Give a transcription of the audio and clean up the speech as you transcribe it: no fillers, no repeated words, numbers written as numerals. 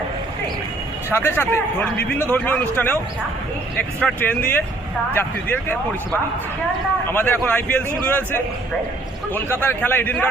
সাথে সাথে বিভিন্ন ধর্মীয় অনুষ্ঠানেও এক্সট্রা ট্রেন দিয়ে যাত্রীদেরকে পরিষেবা দিচ্ছি। আমাদের এখন আইপিএল শুরু হয়েছে, কলকাতার খেলা ইডেন।